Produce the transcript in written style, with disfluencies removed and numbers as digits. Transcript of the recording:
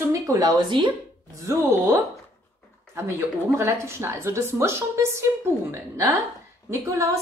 Zum Nikolausi. So, haben wir hier oben relativ schnell. Also das muss schon ein bisschen boomen, ne? Nikolaus.